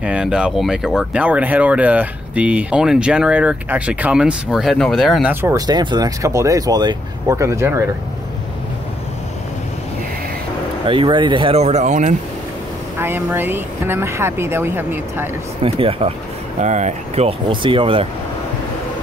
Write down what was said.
And we'll make it work. Now we're gonna head over to the Onan generator, actually Cummins. We're heading over there, and that's where we're staying for the next couple of days while they work on the generator. Are you ready to head over to Onan? I am ready, and I'm happy that we have new tires. Yeah. All right, cool. We'll see you over there.